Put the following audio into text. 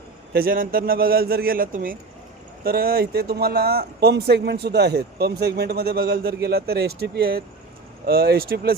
त्याच्यानंतर न बघायला जर गेला तुम्ही तर इथे तुम्हाला पंप सेगमेंटसुद्धा आहेत. पंप सेगमेंटमध्ये बघायला जर गेला तर STP आहेत, ST plus.